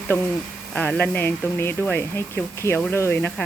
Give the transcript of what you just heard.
ตรงระแนงตรงนี้ด้วยให้เขียวๆเลยนะคะ